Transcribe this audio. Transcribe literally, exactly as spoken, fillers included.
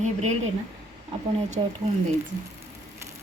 हे ब्रेड आहे ना, आपण याच्यावर ठेवून द्यायचं.